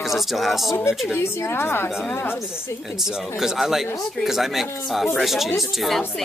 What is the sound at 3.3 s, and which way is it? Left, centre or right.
Speech, centre.